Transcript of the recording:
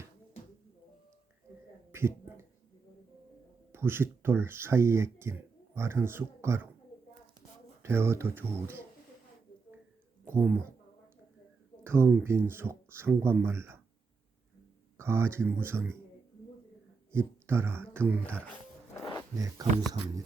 빛, 부싯돌 사이에 낀 마른 쑥가루 되어도 좋으리. 고목, 텅 빈 속 상관 말라. 가지 무성이 잎 달아 등 달아. 네, 감사합니다.